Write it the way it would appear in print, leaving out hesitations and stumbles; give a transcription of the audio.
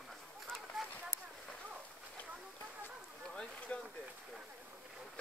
アイスキャンデー。